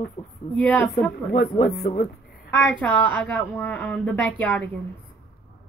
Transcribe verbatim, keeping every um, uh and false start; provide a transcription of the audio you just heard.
Yeah, What's the, what, what's the, what? All right, y'all. I got one. Um, the Backyardigans.